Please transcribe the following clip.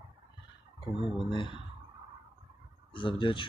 Кому вони завдячують.